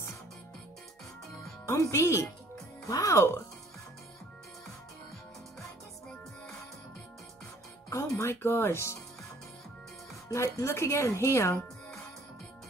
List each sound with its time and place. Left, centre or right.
1.7 s speech: left
8.2 s speech: left
10.3 s speech: left